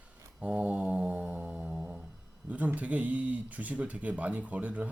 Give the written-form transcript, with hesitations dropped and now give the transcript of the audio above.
요즘 되게 이 주식을 되게 많이 거래를.